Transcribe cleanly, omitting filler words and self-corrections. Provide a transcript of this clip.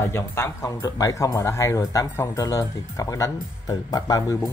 Dòng 80 70 là đã hay rồi, 80 trở lên thì các bác đánh từ 30 40.